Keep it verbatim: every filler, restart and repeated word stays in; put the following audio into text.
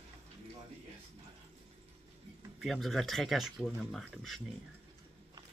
Wir waren die ersten Mal. Wir haben sogar Treckerspuren gemacht im Schnee.